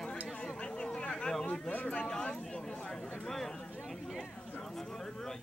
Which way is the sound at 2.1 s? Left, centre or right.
Left.